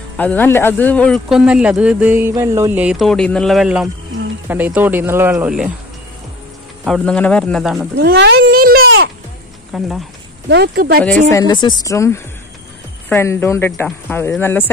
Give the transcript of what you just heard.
അത് നല്ല, അത് ഒഴുക്കൊന്നല്ല, അത് ഇത് ഈ വെള്ളമില്ലേ, ഈ തോടിന്നുള്ള വെള്ളം കണ്ട, ഈ തോടിന്നുള്ള വെള്ളമില്ലേ, അവിടുന്ന് ഇങ്ങനെ വരണതാണത്. കണ്ട, എന്റെ സിസ്റ്ററും ഫ്രണ്ടും ഉണ്ട് കേട്ടാ. അവര് നല്ല.